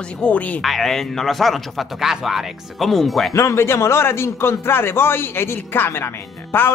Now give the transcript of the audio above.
Sicuri? Non lo so, non ci ho fatto caso, Arex. Comunque, non vediamo l'ora di incontrare voi ed il cameraman. Paolo.